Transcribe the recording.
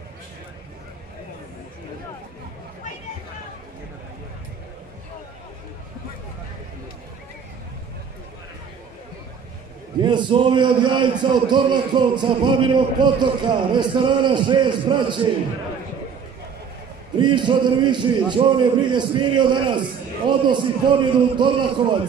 Gdje su ovi od Jajca, od Torlakovca, Babinog Potoka, restorana Šest braće? Prišo Dervišević, on je brige smirio danas, odnosi pobjedu u Torlakovac.